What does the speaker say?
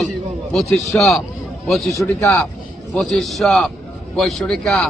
2500, 2500 টাকা, 2500, 2500 টাকা।